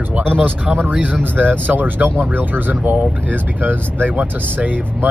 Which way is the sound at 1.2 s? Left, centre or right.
Right.